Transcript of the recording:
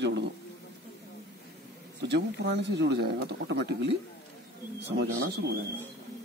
जोड़ दो। तो जब वो पुराने से जुड़ जाएगा तो ऑटोमेटिकली समझ आना शुरू हो जाएगा।